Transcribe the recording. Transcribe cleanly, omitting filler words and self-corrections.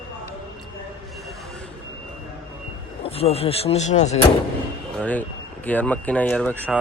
পুরো fresh condition আছে গাড়ি। গাড়ি গিয়ার মাক্কিনা, এয়ার ব্যাগ।